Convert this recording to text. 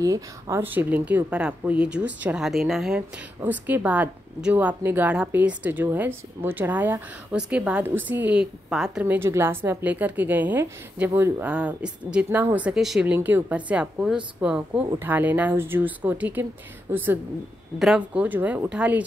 और शिवलिंग के ऊपर आपको ये जूस चढ़ा देना है। उसके बाद जो आपने गाढ़ा पेस्ट जो है वो चढ़ाया, उसके बाद उसी एक पात्र में जो ग्लास में आप लेकर के गए हैं, जब वो जितना हो सके शिवलिंग के ऊपर से आपको उसको उठा लेना है, उस जूस को, ठीक है, उस द्रव को जो है उठा लीजिए।